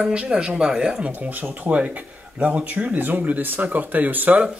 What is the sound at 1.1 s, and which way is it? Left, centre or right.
Speech, right.